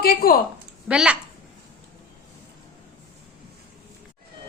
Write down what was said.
Cake. ಬೆಲ್ಲ.